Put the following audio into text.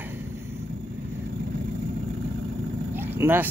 Наш.